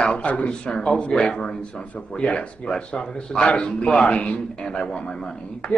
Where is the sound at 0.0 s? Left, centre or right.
Left.